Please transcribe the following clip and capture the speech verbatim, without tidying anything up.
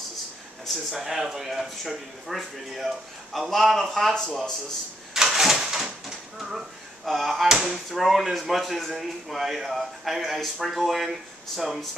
And since I have, like I've showed you in the first video, a lot of hot sauces, uh, I've been throwing as much as in my, uh, I, I sprinkle in some.